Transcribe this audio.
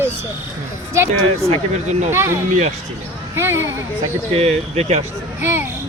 সাকিবের জন্য ফুল নিয়ে আসছিলেন? হ্যাঁ। সাকিবকে দেখে আসছে? হ্যাঁ।